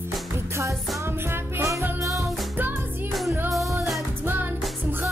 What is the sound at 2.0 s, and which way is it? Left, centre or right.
Music, right.